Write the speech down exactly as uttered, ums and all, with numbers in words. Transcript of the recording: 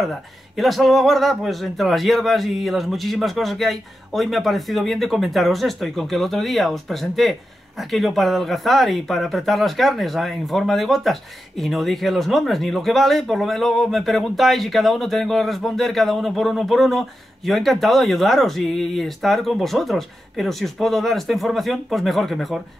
Y la salvaguarda, pues entre las hierbas y las muchísimas cosas que hay, hoy me ha parecido bien de comentaros esto, y con que el otro día os presenté aquello para adelgazar y para apretar las carnes en forma de gotas, y no dije los nombres ni lo que vale, por lo menos luego me preguntáis y cada uno tengo que responder, cada uno por uno por uno. Yo encantado de ayudaros y, y estar con vosotros, pero si os puedo dar esta información, pues mejor que mejor.